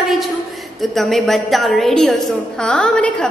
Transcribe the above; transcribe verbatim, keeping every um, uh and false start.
આવી છું, તો તમે બધા રેડી હશો. હા, મને ખબર.